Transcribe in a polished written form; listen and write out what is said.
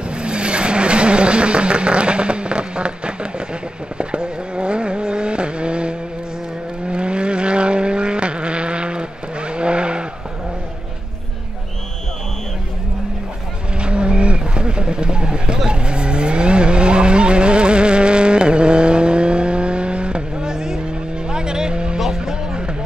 Lekker, hè? Dat is.